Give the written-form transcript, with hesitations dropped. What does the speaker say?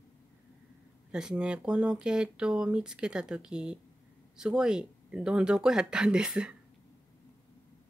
私ね、この毛糸を見つけた時、すごいどん底やったんです。